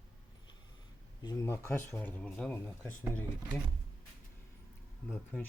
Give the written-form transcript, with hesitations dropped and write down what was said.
Bizim makas vardı burada ama makas nereye gitti? Bakın.